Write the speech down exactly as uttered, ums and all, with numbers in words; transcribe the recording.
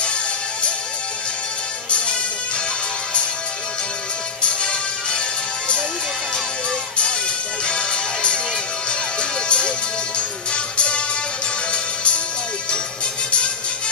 But he been calling me that since I was baby. I was little. He just gave me a name. Like.